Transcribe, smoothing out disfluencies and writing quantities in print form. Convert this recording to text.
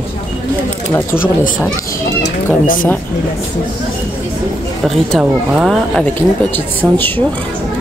On a toujours les sacs comme ça. Rita Ora avec une petite ceinture.